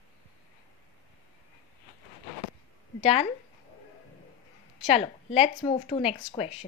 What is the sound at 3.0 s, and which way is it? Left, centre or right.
Speech, centre.